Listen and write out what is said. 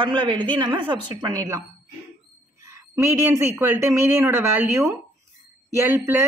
Formula எழுதி நம்ம substitute பண்ணிடலாம். Medians equal to மீடியனோட value L plus.